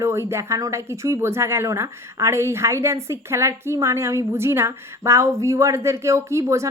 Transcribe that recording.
ওই দেখানোটা কিছুই বোঝা গেল না। আর এই hide and sick খেলার কী মানে আমি বুঝি না, বা ও ভিউয়ার্সদেরকেও কী বোঝানো।